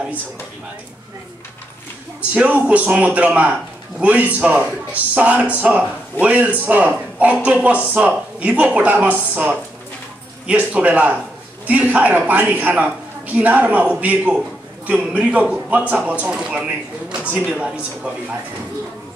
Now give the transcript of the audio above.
छ कविमाथि। छेउको समुद्रमा गोही छ, सार्क छ, व्हेल छ, अक्टोपस छ, हिपोपोटामस छ। यस्तो बेला तिर्खाएर पानी खान किनारमा उभिएको त्यो मृगको बच्चा बचाउनु पर्ने जिम्मेवारी छ कविमाथि।